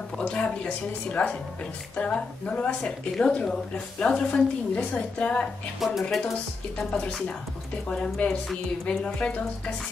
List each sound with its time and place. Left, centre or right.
0.2 s a woman's voice: centre
5.8 s speech: centre
6.8 s a woman's voice: centre